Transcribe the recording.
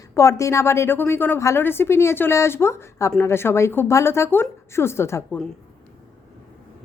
পরদিন আবার এরকমই কোনো ভালো রেসিপি নিয়ে চলে আসবো। আপনারা সবাই খুব ভালো থাকুন, সুস্থ থাকুন।